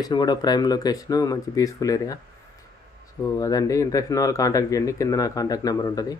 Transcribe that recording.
Location కూడా prime location, మంచి peaceful area. So అదండి, ఇంట్రెస్ట్ ఉన్న వాళ్ళు కాంటాక్ట్ చేయండి, కింద నా కాంటాక్ట్ నెంబర్ ఉంటుంది.